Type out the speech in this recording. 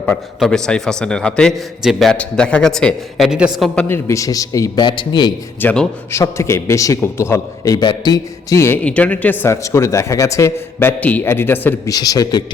তবে সাইফ হাসানের হাতে যে ব্যাট দেখা গেছে, অ্যাডিডাস কোম্পানির বিশেষ এই ব্যাট নিয়েই যেন সবথেকে বেশি কৌতূহল। এই ব্যাটটি নিয়ে ইন্টারনেটে সার্চ করে দেখা গেছে ব্যাটটি অ্যাডিডাসের বিশেষায়িত একটি।